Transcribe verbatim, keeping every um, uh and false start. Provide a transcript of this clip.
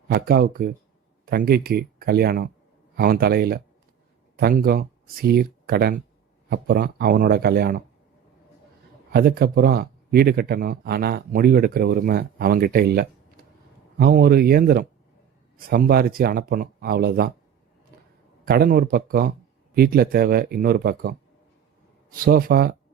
அக்காவுக்கு தங்கைக்கு கல்யாணம் அவன் தலையில். தங்கம், சீர், கடன், அப்புறம் அவனோட கல்யாணம். அதுக்கப்புறம் வீடு கட்டணும். ஆனால் முடிவெடுக்கிற உரிமை அவன்கிட்ட இல்லை. அவன் ஒரு இயந்திரம், சம்பாரித்து அனுப்பணும், அவ்வளோதான். கடன் ஒரு பக்கம், வீட்டில் தேவை இன்னொரு பக்கம். சோஃபா.